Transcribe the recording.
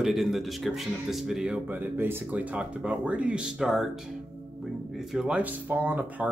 Put it in the description of this video, but it basically talked about where do you start if your life's falling apart.